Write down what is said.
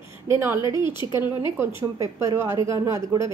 నేను ఆల్రెడీ ఈ చికెన్లోనే కొంచెం పెప్పరు, అరిగాను అది కూడా.